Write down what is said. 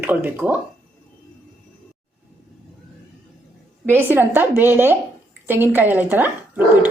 ಇಟ್ಕೊಳ್ಬೇಕು. ಬೇಯಿಸಿರೋಂಥ ಬೇಳೆ, ತೆಂಗಿನಕಾಯಿ ಎಲ್ಲ ಈ ಥರ ರುಬ್ಬಿ.